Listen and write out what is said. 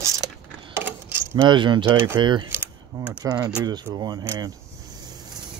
Measuring tape here. I'm going to try and do this with one hand.